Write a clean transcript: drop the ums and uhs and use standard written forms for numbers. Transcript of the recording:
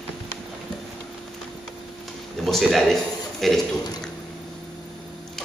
De Mocedades eres tú.